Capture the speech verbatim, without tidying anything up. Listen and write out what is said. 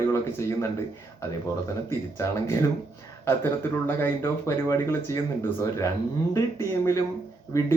പരിപാടികളൊക്കെ ചെയ്യുന്നുണ്ട്. അതേപോലെ തന്നെ തിരിച്ചാണെങ്കിലും അത്തരത്തിലുള്ള കൈൻഡ് ഓഫ് പരിപാടികൾ ചെയ്യുന്നുണ്ട്. സോ രണ്ട് ടീമിലും വിഡ്ഢി.